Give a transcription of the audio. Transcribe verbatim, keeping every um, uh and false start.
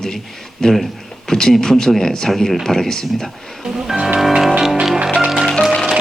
늘 부처님 품속에 살기를 바라겠습니다.